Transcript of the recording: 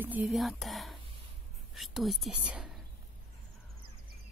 Девятое. Что здесь?